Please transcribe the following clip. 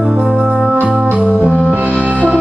(no speech)